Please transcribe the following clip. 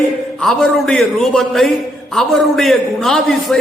அவருடைய ரூபத்தை, அவருடைய குணாதிசய.